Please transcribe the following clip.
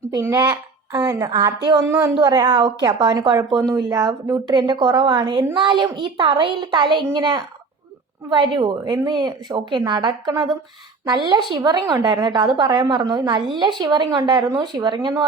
പിന്നെ ആദ്യം ഒന്നും എന്തു പറയാ, ഓക്കെ, അപ്പോൾ അവന് കുഴപ്പമൊന്നുമില്ല, ന്യൂട്രിയന്റെ കുറവാണ്. എന്നാലും ഈ തറയിൽ തല ഇങ്ങനെ വരുമോ എന്ന്. ഓക്കെ, നടക്കണതും നല്ല ഷിവറിങ് ഉണ്ടായിരുന്നു കേട്ടോ, അത് പറയാൻ മറന്നു. നല്ല ഷിവറിങ് ഉണ്ടായിരുന്നു. ഷിവറിങ് എന്ന്.